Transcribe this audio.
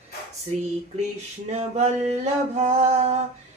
Shrikrishna Vallabha.